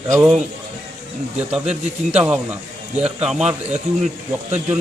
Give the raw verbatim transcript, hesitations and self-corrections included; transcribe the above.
এবং যে তাদের যে চিন্তাভাবনা যে একটা আমার এক ইউনিট রক্তের জন্য।